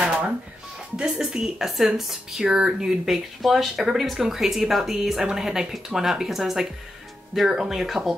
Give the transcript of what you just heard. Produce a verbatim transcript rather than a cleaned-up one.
On. This is the Essence Pure Nude Baked Blush. Everybody was going crazy about these. I went ahead and I picked one up because I was like, they're only a couple